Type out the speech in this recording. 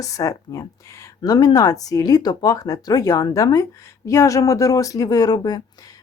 Серпня. В номінації "Літо пахне трояндами" в'яжемо дорослі вироби.